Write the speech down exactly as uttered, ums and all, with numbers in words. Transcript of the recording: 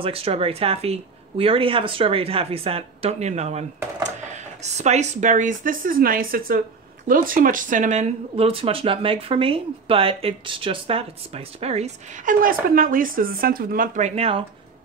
Like strawberry taffy. We already have a strawberry taffy scent. Don't need another one. Spiced berries. This is nice. It's a little too much cinnamon, a little too much nutmeg for me, but it's just that. It's spiced berries. And last but not least is the scent of the month right now.